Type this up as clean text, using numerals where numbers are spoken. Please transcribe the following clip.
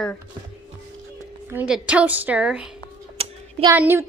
I mean the toaster. We got a new